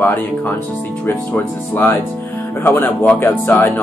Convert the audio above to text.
Body unconsciously drifts towards the slides, or how when I walk outside and